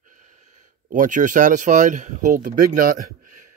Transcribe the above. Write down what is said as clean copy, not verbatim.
Once you're satisfied, hold the big nut.